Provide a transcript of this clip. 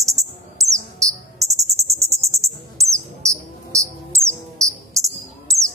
(no speech)